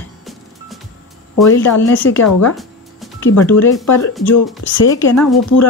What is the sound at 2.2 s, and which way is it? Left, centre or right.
Speech, left.